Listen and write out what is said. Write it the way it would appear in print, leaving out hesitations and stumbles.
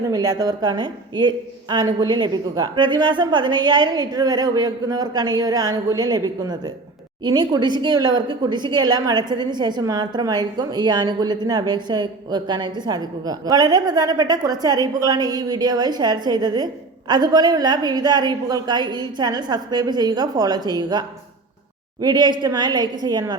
ഇല്ലാത്തവർക്കാണ് ഈ ആനുകൂല്യം ലഭിക്കുക. പ്രതിമാസം 15,000 ലിറ്റർ വരെ ഉപയോഗിക്കുന്നവർക്കാണ് ഈ ഒരു ആനുകൂല്യം ലഭിക്കുന്നത്. ഇനി കുടിശ്ശികയുള്ളവർക്ക് കുടിശ്ശികയെല്ലാം അടച്ചതിന് ശേഷം മാത്രമായിരിക്കും ഈ ആനുകൂല്യത്തിന് അപേക്ഷ വെക്കാനായിട്ട് സാധിക്കുക. വളരെ പ്രധാനപ്പെട്ട കുറച്ച് അറിയിപ്പുകളാണ് ഈ വീഡിയോ വഴി ഷെയർ ചെയ്തത്. അതുപോലെയുള്ള വിവിധ അറിയിപ്പുകൾക്കായി ഈ ചാനൽ സബ്സ്ക്രൈബ് ചെയ്യുക, ഫോളോ ചെയ്യുക. വീഡിയോ ഇഷ്ടമായ ലൈക്ക് ചെയ്യാൻ.